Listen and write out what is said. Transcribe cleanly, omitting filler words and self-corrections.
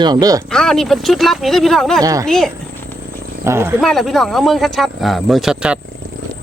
น้องเด้อ อ้าวนี่เป็นชุดลับนี่เด้อพี่น้องเด้อชุดนี้ ขึ้นมาแล้วพี่น้องเอาเมืองชัด เมืองชัด